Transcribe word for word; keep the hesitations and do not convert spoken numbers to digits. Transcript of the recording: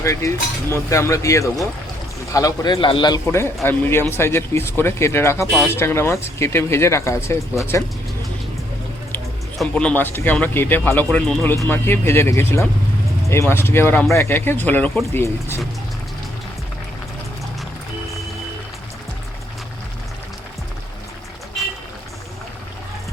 এটির মধ্যে আমরা দিয়ে দেবো ভালো করে লাল লাল করে আর মিডিয়াম সাইজের পিস করে কেটে রাখা পাঁচ ট্যাংরা মাছ কেটে ভেজে রাখা আছে, দেখতে পাচ্ছেন। সম্পূর্ণ মাছটিকে আমরা কেটে ভালো করে নুন হলুদ মাখিয়ে ভেজে রেখেছিলাম। এই মাছটিকে এবার আমরা একে একে ঝোলের ওপর দিয়ে দিচ্ছি।